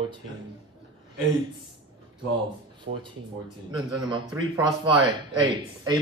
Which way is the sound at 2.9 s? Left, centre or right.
Right.